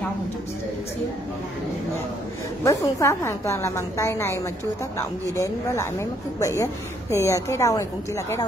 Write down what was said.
Đau một chút xíu. Với phương pháp hoàn toàn là bằng tay này mà chưa tác động gì đến với lại máy móc thiết bị á, thì cái đau này cũng chỉ là cái đau.